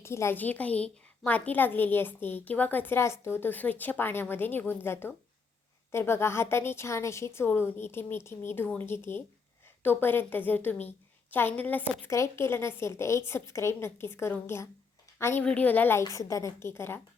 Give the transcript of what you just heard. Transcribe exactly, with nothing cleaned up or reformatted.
मेथीला जी काही माती लागलेली असते किंवा कचरा असतो तो स्वच्छ पाण्यामध्ये निघून जातो. तर बघा, हाताने छान अशी चोळून इथे मेथी मी धुवून घेते. तोपर्यंत जर तुम्ही चॅनलला सबस्क्राईब केलं नसेल तर एक सबस्क्राईब नक्कीच करून घ्या आणि व्हिडिओला लाईकसुद्धा नक्की करा.